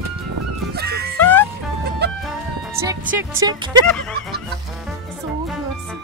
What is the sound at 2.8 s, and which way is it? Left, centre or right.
Music, centre.